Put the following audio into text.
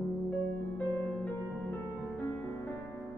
(no speech)